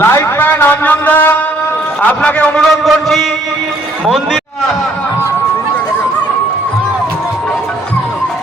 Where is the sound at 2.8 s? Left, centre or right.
Centre.